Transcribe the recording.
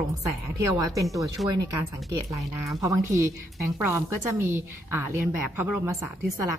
ร่งแสงที่เอาไว้เป็นตัวช่วยในการสังเกตลายน้ำเพราะบางทีแบงค์ปลอมก็จะมีเลียนแบบพระบรมสารีริสลักษณ์